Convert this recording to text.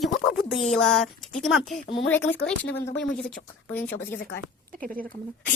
Його пробудила. Тільки, мам, може, якимось коричневим зроби йому язичок, бо він що, без язика. Такий без язика мене.